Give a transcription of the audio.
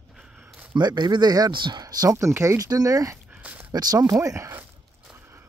Maybe they had something caged in there at some point.